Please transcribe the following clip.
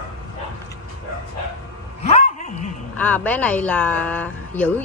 À, bé này là giữ.